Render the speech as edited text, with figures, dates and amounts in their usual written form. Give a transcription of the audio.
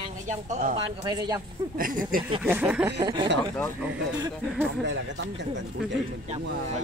Dông tối ban cà phê đi dông. Được, ok. Không, đây là cái tấm chân tình của chị mình cũng.